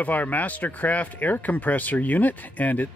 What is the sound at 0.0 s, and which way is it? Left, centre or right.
Speech, left.